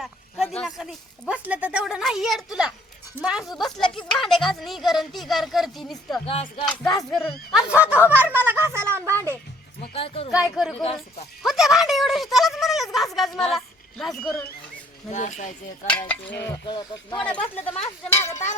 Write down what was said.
कधी ना कधी बसलं तर तेवढं नाही येड तुला. माणूस बसलं कीच भांडे घास, ही करण ती कर करती नुसतं. घास घास. घास करून आणि स्वतः उभार मला घासायला लावून भांडे. मग काय करू? काय करू करू मी घासू का? होते भांडे एवढे, त्यालाच म्हणालच घास घास मला घास करून. घासायचे करायचे कळतच नाही. थोडं बसलं तर माणसाच्या मागं.